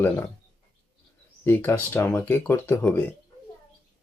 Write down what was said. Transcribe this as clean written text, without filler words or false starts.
না। এই কাজটা আমাকে করতে হবে।